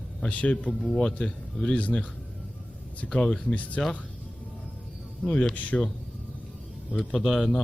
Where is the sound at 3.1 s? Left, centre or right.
Left.